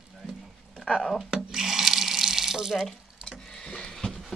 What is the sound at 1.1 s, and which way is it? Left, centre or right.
Sink, centre.